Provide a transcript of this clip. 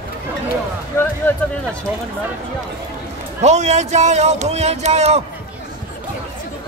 因为这边的球和你们的不一样。同源加油，同源加油！